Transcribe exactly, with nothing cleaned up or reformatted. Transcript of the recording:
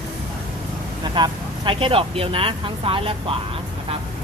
นะครับ ใช้แค่ดอกเดียวนะ ทั้งซ้ายและขวานะครับ